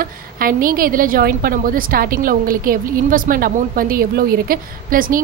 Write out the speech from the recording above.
and நீங்கள் இதில் join பண்ணும்போது ஸ்டார்டிங்கில் உங்களுக்கு இன்வெஸ்ட்மெண்ட் அமௌண்ட் வந்து எவ்வளோ இருக்குது, ப்ளஸ் நீங்கள்